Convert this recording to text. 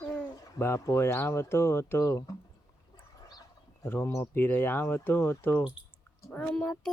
બાપો આવતો હતો, રોમો પીર આવતો હતો.